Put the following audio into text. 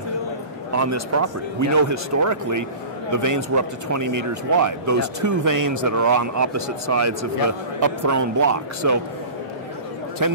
on this property. We know historically the veins were up to 20 meters wide. Those two veins that are on opposite sides of the upthrown block. So 10